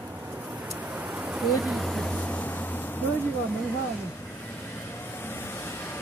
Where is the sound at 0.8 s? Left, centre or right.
Centre; by 3.0 s left.